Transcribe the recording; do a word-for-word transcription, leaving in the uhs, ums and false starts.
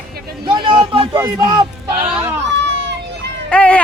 এই।